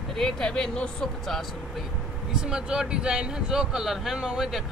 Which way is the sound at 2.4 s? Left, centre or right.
Centre.